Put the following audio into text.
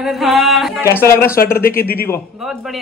हाँ। कैसा लग रहा है स्वेटर देख के दीदी को? बहुत बढ़िया।